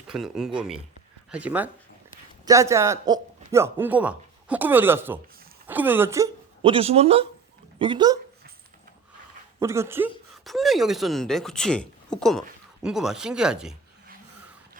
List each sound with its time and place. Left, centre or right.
0.1 s a man's voice: centre
9.6 s speech: centre